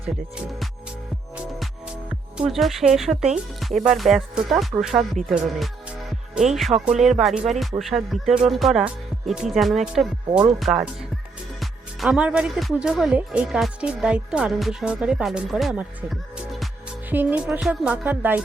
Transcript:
চলেছে। পুজো শেষ হতেই এবার ব্যস্ততা প্রসাদ বিতরণের। এই সকলের বাড়ি বাড়ি প্রসাদ বিতরণ করা, এটি যেন একটা বড় কাজ। আমার বাড়িতে পুজো হলে এই কাজটির দায়িত্ব আনন্দ সহকারে পালন করে আমার ছেলে। সিন্নি প্রসাদ মাখার দায়িত্ব।